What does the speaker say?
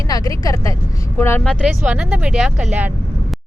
नागरिक करतायत. कुणाल म्हात्रे, स्वानंद मीडिया, कल्याण.